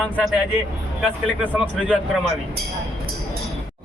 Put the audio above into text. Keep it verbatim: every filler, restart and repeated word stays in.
માંગ સાથે આજે કચ્છ કલેક્ટર સમક્ષ રજૂઆત કરવામાં આવી.